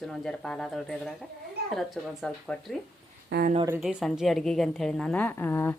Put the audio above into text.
ಒಂದು ಜರ ಪಾಲಾದಳ್ರಿ ಅದ್ರಾಗ ರಚ್ಚುಗೆ ಒಂದು ಸ್ವಲ್ಪ ಕೊಟ್ರಿ. ನೋಡ್ರಿ, ಇಲ್ಲಿ ಸಂಜೆ ಅಡ್ಗೆಗೆ ಅಂಥೇಳಿ ನಾನು.